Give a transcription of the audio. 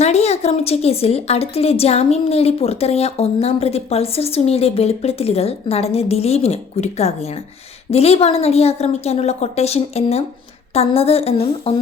നടിയെ ആക്രമിച്ച കേസിൽ അടുത്തിടെ ജാമ്യം നേടി പുറത്തിറങ്ങിയ ഒന്നാം പ്രതി പൾസർ സുനിയുടെ വെളിപ്പെടുത്തലുകൾ നടന് ദിലീപിന് കുരുക്കാകുകയാണ്. ദിലീപാണ് നടിയെ ആക്രമിക്കാനുള്ള കൊട്ടേഷൻ എന്ന് തന്നത് എന്നും.